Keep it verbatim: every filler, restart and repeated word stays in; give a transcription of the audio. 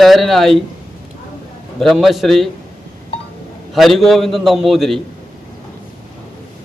ആചാര്യനായി Brahmashri Harigovindan Namboothiri.